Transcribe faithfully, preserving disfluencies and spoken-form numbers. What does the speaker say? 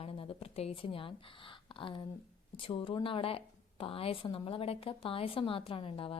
കാണുന്നത്. പ്രത്യേകിച്ച് ഞാൻ ചോറൂണിനവിടെ പായസം, നമ്മളവിടെയൊക്കെ പായസം മാത്രമാണ് ഉണ്ടാവാറ്.